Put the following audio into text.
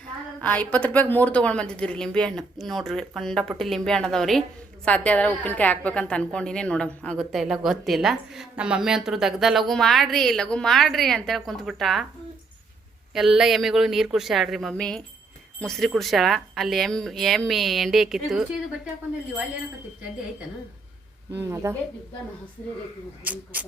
20 ರೂಪಾಯಿಗೆ ಮೂರು ತೊಗೊಂಡು ಬಂದಿದ್ವಿ ರೀ ಲಿಂಬೆ ಹಣ್ಣು. ನೋಡ್ರಿ, ಕಂಡಪಟ್ಟಿ ಲಿಂಬೆ ಹಣ್ಣು ಅದಾವ ರೀ. ಸಾಧ್ಯ ಆದ್ರೆ ಉಪ್ಪಿನಕಾಯಿ ಹಾಕ್ಬೇಕಂತ ಅನ್ಕೊಂಡಿನಿ, ನೋಡಮ್ ಆಗುತ್ತೆ ಇಲ್ಲ ಗೊತ್ತಿಲ್ಲ. ನಮ್ಮ ಮಮ್ಮಿ ಅಂತೂ ದಗ್ದ ಲಘು ಮಾಡ್ರಿ ಲಘು ಮಾಡ್ರಿ ಅಂತೇಳಿ ಕುಂತ್ಬಿಟ್ಟ. ಎಲ್ಲ ಎಮ್ಮೆಗಳು ನೀರು ಕುಡ್ಸ್ಯಾಳ್ರಿ ಮಮ್ಮಿ, ಮುಸ್ರಿ ಕುಡ್ಸ್ಯಾಳ. ಅಲ್ಲಿ ಎಮ್ಮೆ ಎಣ್ಣೆ ಹಾಕಿತ್ತು. ಬಟ್ಟೆ ಹಾಕೊಂಡು ಇಲ್ಲಿ ಒಳ್ಳೆ ಏನಕತ್ತಿ ಚಡ್ಡಿ ಐತನ? ಹ್ಞೂ, ಅದ.